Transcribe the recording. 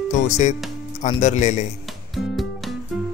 तो उसे अंदर ले ले।